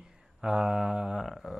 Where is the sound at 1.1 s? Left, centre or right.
Centre.